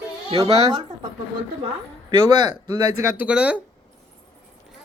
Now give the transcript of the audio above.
पिवबा. बोलतो पप्पा, बोलतो बा. पिवबा, तुला जायचं का तुकडं?